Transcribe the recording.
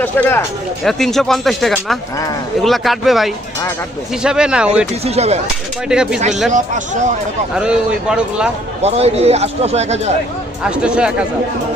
টাকা। এটা 350 টাকা না? হ্যাঁ। এগুলা কাটবে ভাই? হ্যাঁ, কাটবে। হিসাবে না ওই পিস হিসাবে। কয় টাকা পিস বললেন? 500 এরকম। আর ওই বড়গুলা? বড় এটি 800, 1000। 800, 1000।